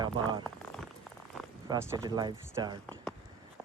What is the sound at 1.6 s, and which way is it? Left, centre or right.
Speech, centre.